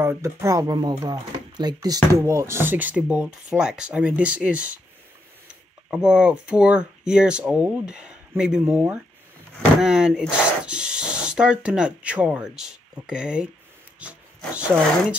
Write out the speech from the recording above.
The problem of like this Dewalt 60 volt flex. I mean, this is about 4 years old, maybe more, and it's start to not charge. Okay, so when it